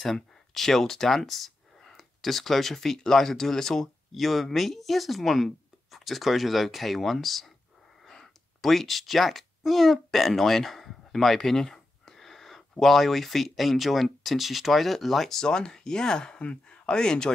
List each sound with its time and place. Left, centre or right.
0.0 s speech: centre
15.4 s speech: centre